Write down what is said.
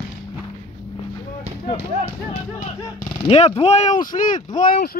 Нет, двое ушли, двое ушли.